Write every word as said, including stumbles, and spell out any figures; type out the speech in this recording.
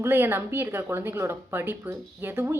உங்களைய நம்பி இருக்கிற குழந்தைங்களோட படிப்பு எதுவும்.